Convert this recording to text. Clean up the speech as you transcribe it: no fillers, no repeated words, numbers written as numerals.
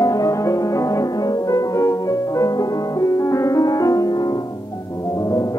(no speech)